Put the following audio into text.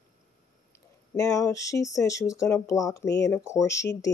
Now, she said she was going to block me, and of course she did.